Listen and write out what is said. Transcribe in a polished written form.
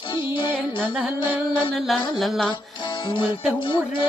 La la la la la la la la, multă ură.